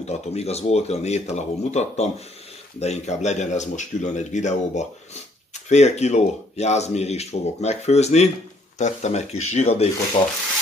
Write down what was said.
Mutatom. Igaz, volt olyan étel, ahol mutattam, de inkább legyen ez most külön egy videóba. Fél kiló jázminrizst fogok megfőzni. Tettem egy kis zsiradékot a